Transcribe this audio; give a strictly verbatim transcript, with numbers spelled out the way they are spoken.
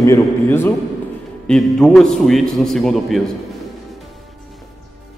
Primeiro piso e duas suítes no segundo piso.